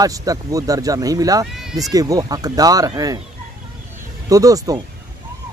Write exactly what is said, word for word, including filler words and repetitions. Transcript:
आज तक वो दर्जा नहीं मिला जिसके वो हकदार हैं। तो दोस्तों।